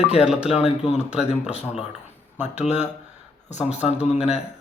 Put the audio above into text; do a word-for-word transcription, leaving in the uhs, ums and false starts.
കേരളത്തിലാണ് എനിക്ക് തോന്നുന്നത് ഇത്രയധികം പ്രശ്നമുള്ളത് കേട്ടോ. മറ്റുള്ള സംസ്ഥാനത്തൊന്നും ഇങ്ങനെ.